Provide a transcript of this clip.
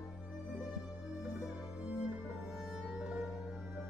(no speech)